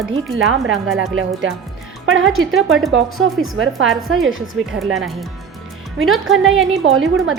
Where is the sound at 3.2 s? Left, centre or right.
Right.